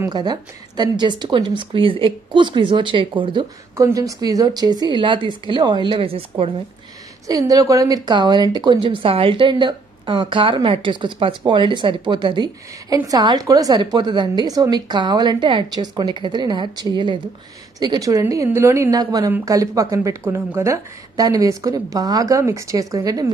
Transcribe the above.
కదా, దాన్ని జస్ట్ కొంచెం స్క్వీజ్, ఎక్కువ స్క్వీజ్ అవుట్ చేయకూడదు, కొంచెం స్క్వీజ్ అవుట్ చేసి ఇలా తీసుకెళ్ళి ఆయిల్లో వేసేసుకోవడమే. సో ఇందులో కూడా మీరు కావాలంటే కొంచెం సాల్ట్ అండ్ కారం యాడ్ చేసుకోవచ్చు. పసుపు ఆల్రెడీ సరిపోతుంది అండ్ సాల్ట్ కూడా సరిపోతుందండి. సో మీకు కావాలంటే యాడ్ చేసుకోండి, ఇక్కడైతే నేను యాడ్ చేయలేదు. సో ఇక్కడ చూడండి, ఇందులోని ఇందాక మనం కలిపి పక్కన పెట్టుకున్నాం కదా, దాన్ని వేసుకొని బాగా మిక్స్ చేసుకుని, ఎందుకంటే.